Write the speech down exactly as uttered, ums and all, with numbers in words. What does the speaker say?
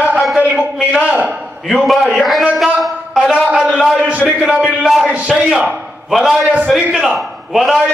المؤمنات يبايعنك على أن لا يشركن بالله شيئا ولا يسرقن ولا۔